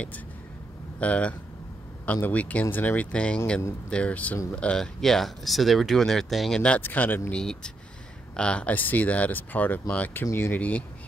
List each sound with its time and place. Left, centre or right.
0.9 s speech: centre
6.8 s speech: left
7.3 s speech: centre
10.3 s speech: left